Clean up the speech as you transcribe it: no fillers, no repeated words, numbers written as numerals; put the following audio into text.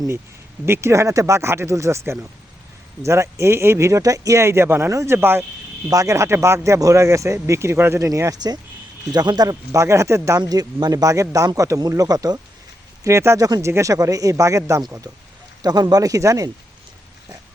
বিক্রি হয় না তো বাঘ হাটে তুলছিস কেন? যারা এই এই ভিডিওটা এআই দিয়ে বানানো, যে বাঘের হাটে বাঘ দিয়ে ভরে গেছে, বিক্রি করার জন্য নিয়ে আসছে। যখন তার বাঘের হাতের দাম যে মানে বাঘের দাম কত, মূল্য কত, ক্রেতা যখন জিজ্ঞাসা করে এই বাঘের দাম কত, তখন বলে কি জানেন?